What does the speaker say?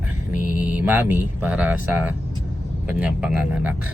ni Mami para sa kanyang panganganak.